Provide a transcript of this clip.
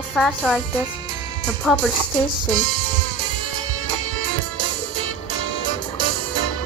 Fast like this, the proper station.